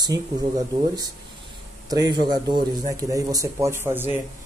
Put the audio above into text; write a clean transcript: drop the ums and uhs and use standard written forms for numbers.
Cinco jogadores, três jogadores, né? Que daí você pode fazer.